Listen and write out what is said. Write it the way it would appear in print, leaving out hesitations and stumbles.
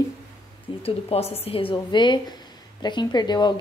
E tudo possa se resolver. Para quem perdeu alguém.